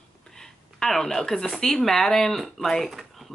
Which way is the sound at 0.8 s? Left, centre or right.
Centre.